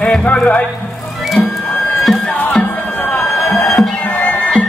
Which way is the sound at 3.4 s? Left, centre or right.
Left.